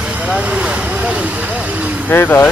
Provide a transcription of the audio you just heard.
त्यही त है।